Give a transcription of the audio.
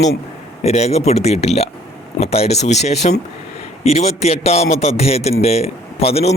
രേഖപ്പെടുത്തിയിട്ടില്ല. മത്തായിയുടെ സുവിശേഷം 28-ാമത്തെ അധ്യായത്തിന്റെ 11.